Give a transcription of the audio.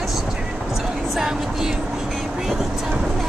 As long as I'm with you, it really don't matter.